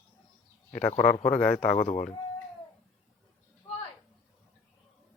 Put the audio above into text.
এটা করার পরে গায়ে তাগদ বাড়ে।